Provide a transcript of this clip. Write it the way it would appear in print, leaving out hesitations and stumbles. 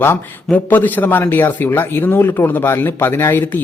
30% DRC ഉള്ള 200 litre കൊള്ളുന്ന ബാരലിന് 10,000.